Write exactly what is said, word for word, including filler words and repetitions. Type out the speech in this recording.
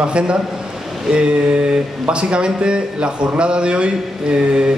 Agenda. Eh, básicamente la jornada de hoy eh,